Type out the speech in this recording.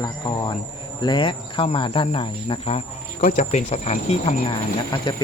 ลากรและเข้ามาด้านในนะคะ ก็จะเป็นสถานที่ทำงานนะคะจะเป็น